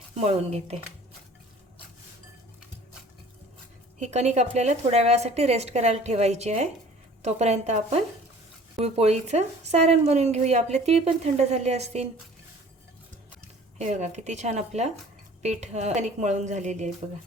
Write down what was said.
मळून घेते. ही कणिक आपल्याला थोड्या वेळासाठी रेस्ट करायला ठेवायची आहे. तोपर्यंत आपण गुळपोळीचं सारण बनवून घेऊया. आपले तीळ पण थंड झाले असतील. हे बघा, किती छान आपला पीठ कणिक मळून झालेली आहे बघा.